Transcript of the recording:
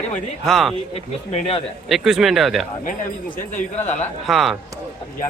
21 मेंढ्या होत्या. 21 मेंढ्या होत्या. मेंढ्या त्यांचा विक्रा झाला. या.